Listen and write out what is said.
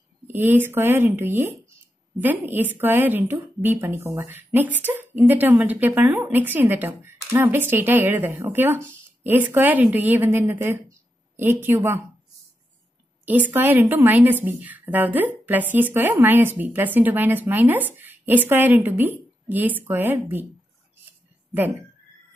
A square into A, then A square into B பண்ணிக்கோங்க. Next இந்த term multiply பண்ணணும், next இந்த term. நான் அப்படியே ஸ்ட்ரெயிட்டாக எழுதுறேன், ஓகேவா? ஏ ஸ்கொயர் இன்டூ ஏ வந்து என்னது? A Cuba. A square into minus B, அதாவது plus A square minus B, plus into minus minus A square into B, A square B. Then